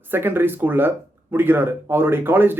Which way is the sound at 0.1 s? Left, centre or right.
Right.